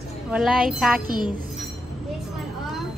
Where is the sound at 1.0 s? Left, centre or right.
Right.